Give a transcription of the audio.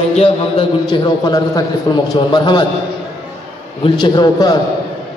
Hamda Gulchehra opalarni taklif qilmoqchiman. Marhamat. Gulchehra opa.